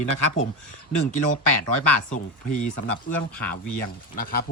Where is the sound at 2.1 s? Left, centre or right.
Left.